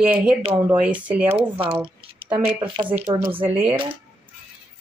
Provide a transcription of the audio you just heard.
É redondo, ó, esse ele é oval. Também pra fazer tornozeleira.